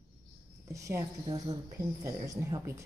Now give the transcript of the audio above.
The shaft of those little pin feathers and help each